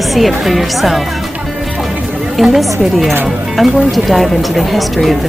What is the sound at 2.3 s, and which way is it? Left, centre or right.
Speech, centre.